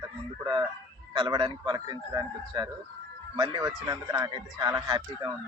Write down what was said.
ముందు కూడా కలవడానికి, పలకరించడానికి వచ్చారు. మళ్ళీ వచ్చినందుకు నాకైతే చాలా హ్యాపీగా ఉంది.